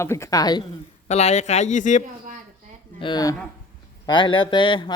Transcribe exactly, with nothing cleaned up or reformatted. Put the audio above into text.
เอาไปขายอะไรขายยี่สิบ เออ ไปแล้วแต่